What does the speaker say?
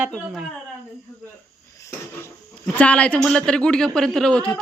जातच नाही. चालायचं म्हणलं तरी गुडघ्यापर्यंत रवत होत.